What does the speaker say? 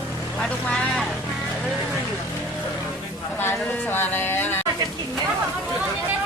มาลูกมา สบายแล้วลูกสบายแล้วนะ